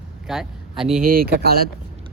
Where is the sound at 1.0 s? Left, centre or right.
Right.